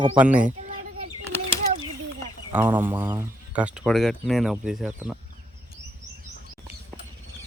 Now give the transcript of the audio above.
ఒక పని. అవునమ్మా, కష్టపడి కట్టి నేను అప్పు తీసేస్తున్నా.